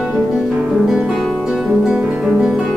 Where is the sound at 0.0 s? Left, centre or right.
Centre.